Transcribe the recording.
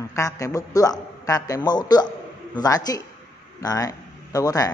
Các cái bức tượng, các cái mẫu tượng giá trị. Đấy, tôi có thể.